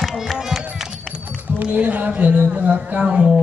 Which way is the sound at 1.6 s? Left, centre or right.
Right.